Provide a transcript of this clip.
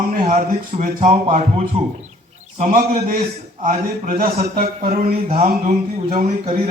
હાર્દિક શુભેચ્છાઓ પાઠવું છું. સમગ્ર દેશ આજે પ્રજાસત્તાક પર્વની ધામધૂમથી ઉજવણી કરી.